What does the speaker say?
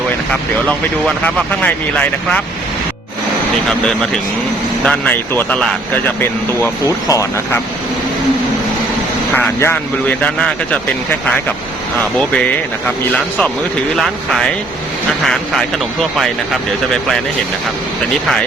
ด้วยนะครับ เดี๋ยวลองไปดูกันนะครับว่าข้างในมีอะไรนะครับ นี่ครับเดินมาถึงด้านในตัวตลาดก็จะเป็นตัว food court นะครับ ผ่านย่านบริเวณด้านหน้าก็จะเป็นคล้ายๆกับโบเบ้นะครับ มีร้านซ่อมมือถือร้านขายอาหารขายขนมทั่วไปนะครับ เดี๋ยวจะไปแปลให้เห็นนะครับ แต่นี้ถ่าย